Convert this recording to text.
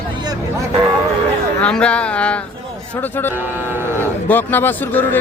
আমরা ছোট ছোট বকনা বাছুর গরুর।